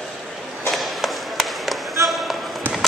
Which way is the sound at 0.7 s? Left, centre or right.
Centre.